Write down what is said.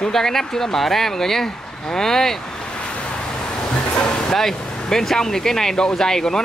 Chúng ta cái nắp chúng ta mở ra mọi người nhé. Đấy. Đây, bên trong thì cái này độ dày của nó.